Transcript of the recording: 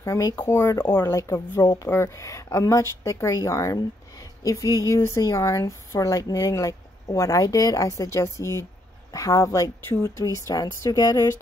Macrame cord or like a rope or a much thicker yarn. If you use a yarn for like knitting like what I did, I suggest you have like 2-3 strands together.